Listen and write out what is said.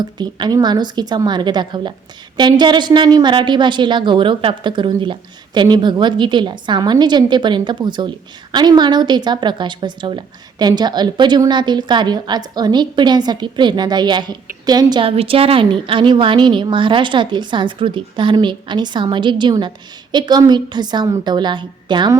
भक्ती आणि माणुसकीचा मार्ग दाखवला. त्यांच्या रचनांनी मराठी भाषेला गौरव प्राप्त करून दिला. त्यांनी भगवद्गीतेला सामान्य जनतेपर्यंत पोहोचवले आणि मानवतेचा प्रकाश पसरवला. त्यांच्या अल्पजीवनातील कार्य आज अनेक पिढ्यांसाठी प्रेरणादायी आहे. त्यांच्या विचारांनी आणि वाणीने महाराष्ट्रातील सांस्कृतिक, धार्मिक आणि सामाजिक जीवनात एक अमिट ठसा उमटवला आहे. त्यामुळे.